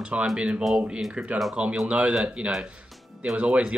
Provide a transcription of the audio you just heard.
Time been involved in Crypto.com, you'll know that, you know, there was always the